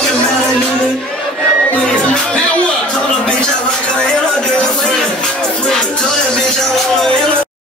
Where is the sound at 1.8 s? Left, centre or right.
Centre.